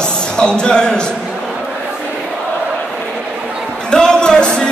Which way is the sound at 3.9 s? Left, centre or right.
Centre.